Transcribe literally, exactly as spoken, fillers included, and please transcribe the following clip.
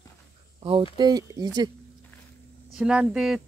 어우, 때 이제 지난 듯.